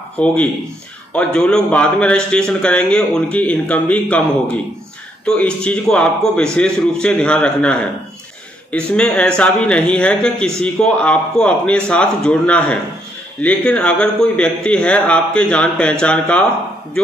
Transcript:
होगी और जो लोग बाद में रजिस्ट्रेशन करेंगे उनकी इनकम भी कम होगी। तो इस चीज़ को आपको विशेष रूप से ध्यान रखना है। इसमें ऐसा भी नहीं है कि किसी को आपको अपने साथ जोड़ना है, लेकिन अगर कोई व्यक्ति है आपके जान पहचान का जो